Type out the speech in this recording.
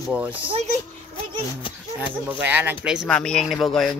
Boss. Ah, si Bogoy. Ah, nag-play si Mami Yeng ni Bogoy.